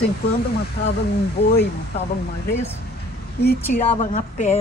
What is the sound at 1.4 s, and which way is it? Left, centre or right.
Speech, left.